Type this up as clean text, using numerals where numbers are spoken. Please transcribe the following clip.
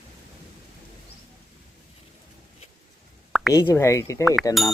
এই যে ভ্যারাইটিটা, এটার নাম